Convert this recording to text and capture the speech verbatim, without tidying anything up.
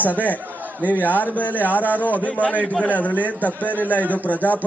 ಸಭೆ. ನೀವು ಯಾರ ಮೇಲೆ ಯಾರು ಅಭಿಮಾನ ಇಟ್ಕೊಳ್ಳಿ, ಅದ್ರಲ್ಲಿ ಏನ್ ತಪ್ಪೇನಿಲ್ಲ. ಇದು ಪ್ರಜಾಪ್ರಭುತ್ವ.